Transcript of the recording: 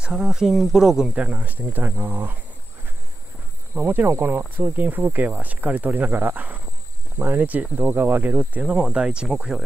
サーフィンブログみたいなのしてみたいな。まあ、もちろんこの通勤風景はしっかり撮りながら、毎日動画を上げるっていうのも第一目標。